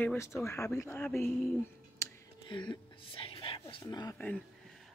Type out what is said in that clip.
Favorite store, Hobby Lobby, and 75% off. And